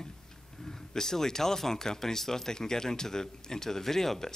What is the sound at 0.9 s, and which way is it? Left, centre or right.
Speech, centre.